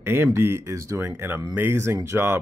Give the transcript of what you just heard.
AMD is doing an amazing job.